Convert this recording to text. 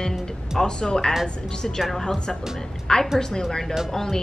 And also as just a general health supplement. I personally learned of only